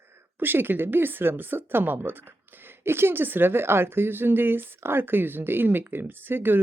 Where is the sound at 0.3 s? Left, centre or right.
Right.